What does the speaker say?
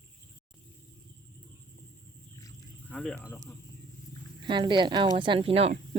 หาเลือกเอาดอก หาเลือกเอาว่าซั่นพี่น้อง.